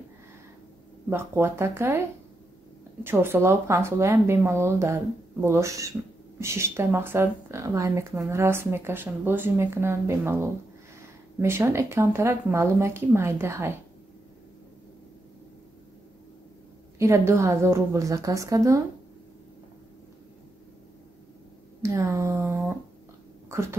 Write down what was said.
Ба қувватакай, 4-солаву 5-солаям бемалол дар болош шишта, мақсад, вай мекунанд, расм мекашанд, бозӣ мекунанд, бемалол мешаванд. Камтарак маълуме, ки майда ҳай. Ира 2000 рубл заказ кардам.